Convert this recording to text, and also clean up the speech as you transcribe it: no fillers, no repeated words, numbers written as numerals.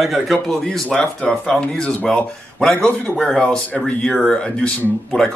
I got a couple of these left. Found these as well. When I go through the warehouse every year, I do some what I